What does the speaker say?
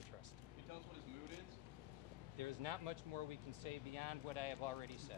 Trust. Can you tell us what his mood is? There is not much more we can say beyond what I have already said.